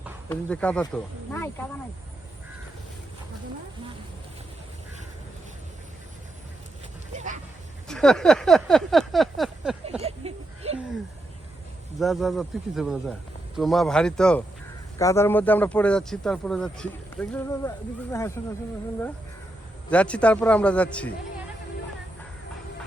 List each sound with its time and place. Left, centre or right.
0.0 s speech: centre
7.9 s speech: centre
10.0 s a sound: centre
11.9 s speech: centre
19.9 s speech: centre